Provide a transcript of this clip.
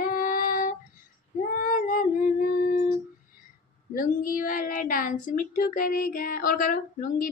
ला ला ला ला। लुंगी वाला डांस मिट्ठू करेगा। और करो लुंगी।